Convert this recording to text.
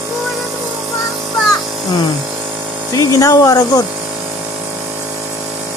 Sige, ginawa ra god.